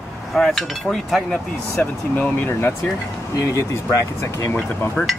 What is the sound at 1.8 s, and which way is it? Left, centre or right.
Speech, left.